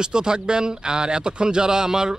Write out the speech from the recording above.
সুস্থ থাকবেন। আর এতক্ষণ যারা আমার